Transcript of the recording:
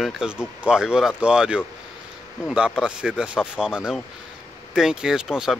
Do Córrego Oratório. Não dá para ser dessa forma, não. Tem que responsabilizar.